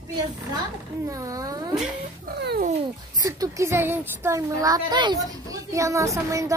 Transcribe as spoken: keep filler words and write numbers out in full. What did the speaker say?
Pesada. Não. Se tu quiser, a gente dorme lá atrás. E a nossa mãe dorme.